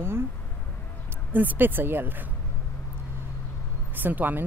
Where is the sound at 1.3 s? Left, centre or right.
Right.